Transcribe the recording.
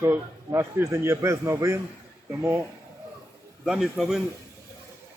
Що наш тиждень є без новин, тому замість новин.